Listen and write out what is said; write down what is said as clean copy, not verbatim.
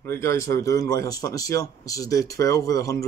Right guys, how we doing? Ryhurst Fitness here. This is day 12 with a 100